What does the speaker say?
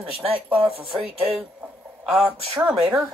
The snack bar for free, too? Sure, Mater.